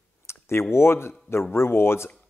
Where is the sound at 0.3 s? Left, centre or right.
Left.